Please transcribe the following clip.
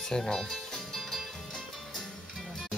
C'est long.